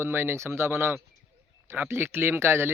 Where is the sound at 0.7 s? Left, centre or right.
Right.